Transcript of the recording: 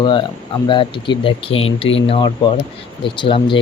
আমরা টিকিট দেখিয়ে এন্ট্রি নেওয়ার পর দেখছিলাম যে।